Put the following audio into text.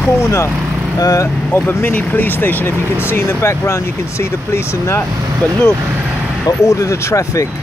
Corner of a mini police station. If you can see in the background, you can see the police and that. But look at all of the traffic.